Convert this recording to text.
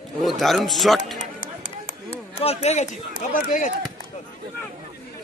ও দারুণ শট। চল পেয়ে গেছি, পেয়ে গেছি।